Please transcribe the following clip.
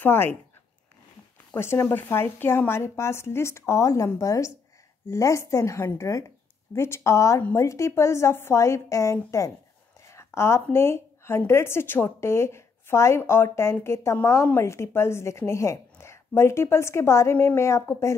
5। Question number 5 क्या हमारे पास, list all numbers less than 100 which are multiples of 5 and 10। आपने 100 से छोटे 5 और 10 के तमाम मल्टीपल्स लिखने हैं। मल्टीपल्स के बारे में मैं आपको पहले